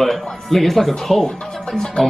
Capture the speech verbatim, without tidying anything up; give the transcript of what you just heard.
But look, it's like a coat. Oh.